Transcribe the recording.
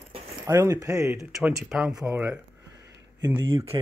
I only paid £20 for it in the UK.